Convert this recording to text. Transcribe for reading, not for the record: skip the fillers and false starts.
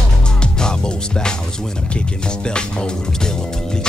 5-0 style is when I'm kicking the stealth mode. I'm still a police.